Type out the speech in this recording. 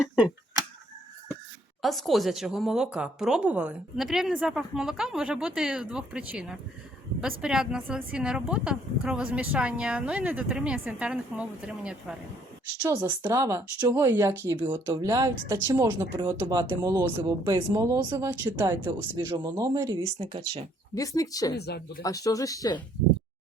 А з козячого молока пробували? Неприємний запах молока може бути в двох причинах: безпорядна селекційна робота, кровозмішання, ну і недотримання санітарних умов утримання тварин. Що за страва, з чого і як її виготовляють, та чи можна приготувати молозиво без молозива, читайте у свіжому номері «Вісника Че». Вісник Че, а що ж іще?